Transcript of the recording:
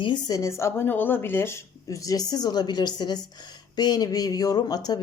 Değilseniz abone olabilir, ücretsiz olabilirsiniz. Beğeni bir yorum atabilirsiniz.